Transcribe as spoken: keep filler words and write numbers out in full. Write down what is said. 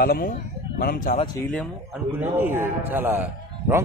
బలము, మనం చాలా చేయలేము అనుకునేది చాలా రాంగ్.